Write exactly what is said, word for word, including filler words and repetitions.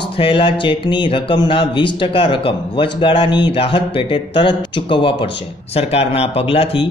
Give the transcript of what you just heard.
થયેલા ચેકની રકમના વીસ ટકા રકમ વચગાળાની રાહત પેટે તરત ચૂકવવા પડશે. સરકારના પગલાંથી.